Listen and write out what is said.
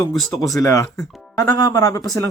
Gusto ko sila. Sana nga marami pa silang